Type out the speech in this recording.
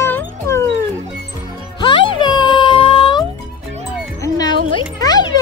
Hi, Belle! Ang naong, uy. Hi,